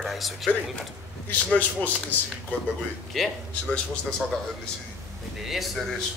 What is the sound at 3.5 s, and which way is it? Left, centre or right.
Speech, centre.